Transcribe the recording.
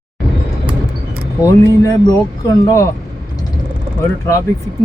കോന്നിയിലെ block ഉണ്ടോ? ഒരു traffic.